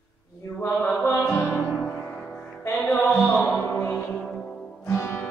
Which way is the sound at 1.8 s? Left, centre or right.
Centre.